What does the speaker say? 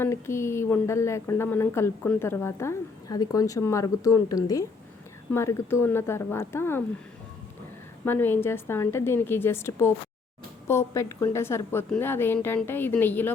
మనకి ఉండలు లేకుండా మనం కలుపుకున్న తర్వాత అది కొంచెం మరుగుతూ ఉంటుంది. మరుగుతూ ఉన్న తర్వాత మనం ఏం చేస్తామంటే దీనికి జస్ట్ పోపు పెట్టుకుంటే సరిపోతుంది. అదేంటంటే ఇది నెయ్యిలో.